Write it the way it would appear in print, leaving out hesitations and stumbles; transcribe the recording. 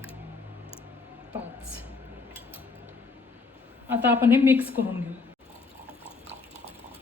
5. आता आपण हे मिक्स करून घेऊ.